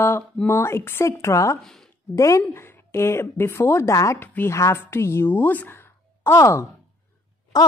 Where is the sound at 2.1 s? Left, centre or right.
Left.